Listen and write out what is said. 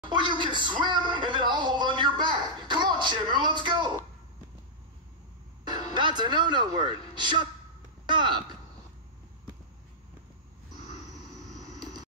Well, you can swim, and then I'll hold on to your back. Come on, Shamu, let's go. That's a no-no word. Shut up.